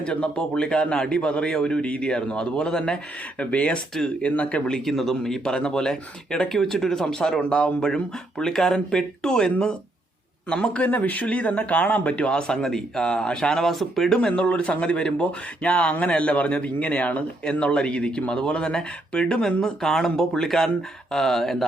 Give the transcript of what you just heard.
ചെന്നപ്പോൾ പുള്ളിക്കാരൻ അടി പതറിയ ഒരു രീതിയായിരുന്നു. അതുപോലെ തന്നെ വേസ്റ്റ് എന്നൊക്കെ വിളിക്കുന്നതും ഈ പറയുന്ന പോലെ ഇടയ്ക്ക് വെച്ചിട്ടൊരു സംസാരം ഉണ്ടാവുമ്പോഴും പുള്ളിക്കാരൻ പെട്ടു എന്ന് നമുക്ക് തന്നെ വിഷ്വലി തന്നെ കാണാൻ പറ്റും ആ സംഗതി. ഷാനവാസ് പെടും എന്നുള്ളൊരു സംഗതി വരുമ്പോൾ ഞാൻ അങ്ങനെയല്ല പറഞ്ഞത്, ഇങ്ങനെയാണ് എന്നുള്ള രീതിക്കും, അതുപോലെ തന്നെ പെടുമെന്ന് കാണുമ്പോൾ പുള്ളിക്കാരൻ എന്താ.